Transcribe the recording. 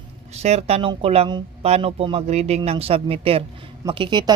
Sir, tanong ko lang paano po mag-reading ng submeter. Makikita